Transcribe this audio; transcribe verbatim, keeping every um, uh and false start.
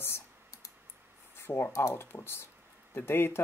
Four outputs: the data,